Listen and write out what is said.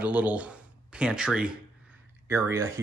A little pantry area here.